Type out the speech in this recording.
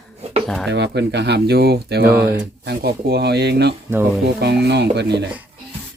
แต่ว่าเพิ่นก็ห้ามอยู่ แต่ว่า โดย ทางครอบครัวเฮาเองเนาะ โดย ครอบครัวของน้องเพิ่นนี่แหละ